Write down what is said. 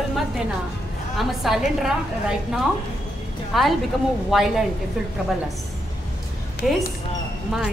मत देना. I'm a silent right now. I'll become a violent if you trouble us. His, mine.